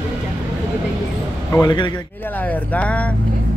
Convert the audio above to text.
Abuela, que la verdad.